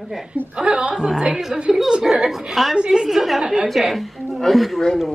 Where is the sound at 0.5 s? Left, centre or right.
Right.